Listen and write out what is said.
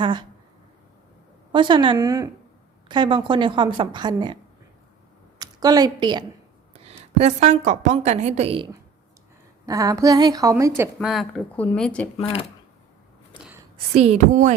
เพราะฉะนั้นใครบางคนในความสัมพันธ์เนี่ย ก็เลยเปลี่ยน เพื่อสร้างเกราะป้องกันให้ตัวเอง นะคะเพื่อให้เขาไม่เจ็บมากหรือคุณไม่เจ็บมาก สี่ถ้วย